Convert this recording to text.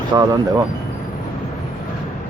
Sağdan devam.